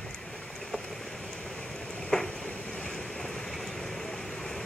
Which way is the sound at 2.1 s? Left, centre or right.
Centre.